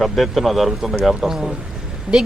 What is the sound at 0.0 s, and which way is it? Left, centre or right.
A man's voice, centre.